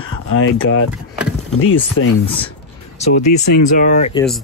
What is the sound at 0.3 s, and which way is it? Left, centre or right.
Speech, left.